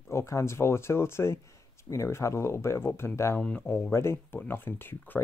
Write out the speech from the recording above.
All kinds of volatility. You know, we've had a little bit of up and down already, but nothing too crazy.